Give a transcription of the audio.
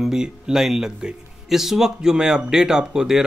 लंबी लाइन लग गई। इस वक्त जो मैं अपडेट आपको दे रहा